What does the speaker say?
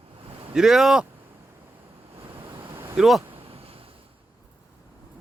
이래야! 이리 와.